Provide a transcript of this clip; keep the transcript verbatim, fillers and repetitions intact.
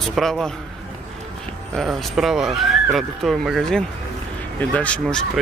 Справа, э, справа продуктовый магазин, и дальше можно пройти.